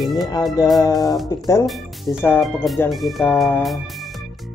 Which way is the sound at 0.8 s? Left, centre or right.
Centre.